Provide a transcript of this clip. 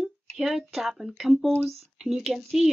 Here tap on compose and you can see